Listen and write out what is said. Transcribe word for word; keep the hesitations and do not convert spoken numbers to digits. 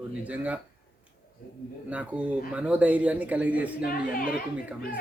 నిజంగా నాకు మనోధైర్యాన్ని కలుగజేసిన మీ అందరికీ మీ కమెంట్స్.